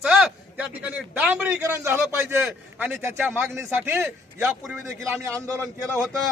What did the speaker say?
त्या ठिकाणी डांबरीकरण झालं पाहिजे आणि त्याच्या मागणीसाठी यापूर्वी देखील आम्ही आंदोलन केलं होतं.